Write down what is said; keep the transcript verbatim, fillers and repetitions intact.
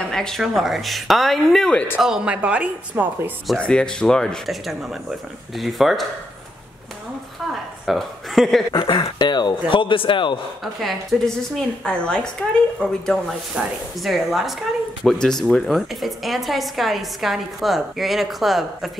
I'm extra large. I knew it! Oh, my body? Small, please. What's the extra large? I thought you were talking about my boyfriend. Did you fart? No, it's hot. Oh. L. Hold this L. Okay. So does this mean I like Scotty or we don't like Scotty? Is there a lot of Scotty? What does, what, what? If it's anti-Scotty, Scotty club, you're in a club of people.